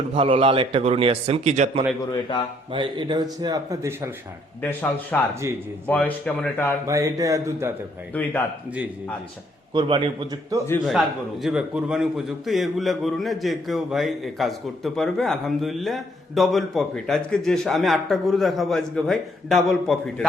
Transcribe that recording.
ভালো লাল একটা গরু নিয়ে আসছেন, কি জাত মানে গরু এটা? ভাই এটা হচ্ছে আপনার দেশাল ষাঁড়। দেশাল ষাঁড়। জি। বয়স কেমন এটার? ভাই এটা দুই দাঁতে ভাই। দুই দাঁত। জি। আচ্ছা, কোরবানি উপযুক্ত জি ভাই, ষাঁড় গরু। জি ভাই, কোরবানি উপযুক্ত। এগুলা গরু না যে কেউ ভাই কাজ করতে পারবে আলহামদুলিল্লাহ, ডবল প্রফিট। আজকে যে আমি 8টা গরু দেখাবো আজকে ভাই, ডাবল প্রফিট।